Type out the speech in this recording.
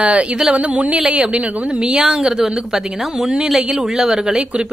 இதுல வந்து முன்னிலை அப்படின்னு இருக்கும்போது மியாங்கிறது வந்து பாத்தீங்கன்னா முன்னிலையில் உள்ளவர்களை குறிப்பிட்டு.